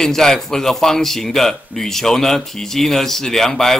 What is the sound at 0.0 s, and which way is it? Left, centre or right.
A man's voice, centre.